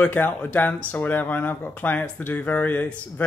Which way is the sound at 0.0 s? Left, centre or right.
Left.